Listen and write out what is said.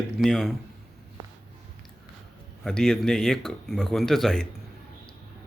अधियज्ञ एक भगवंतच आहेत.